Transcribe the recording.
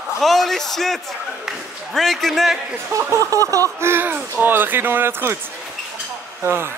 Holy shit! Break a neck! Oh, dat ging nog maar net goed. Oh.